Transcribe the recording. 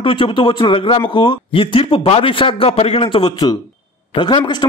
చెబుతూ వచ్చిన రఘురామకు ఈ తీర్పు భారీ షాక్గా పరిగణించవచ్చు. రఘురామకృష్ణ.